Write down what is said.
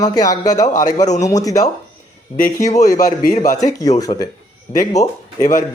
আমাকে আজ্ঞা দাও, আরেকবার অনুমতি দাও। দেখিব এবার বীর বাঁচে কি ঔষধে, দেখব এবার।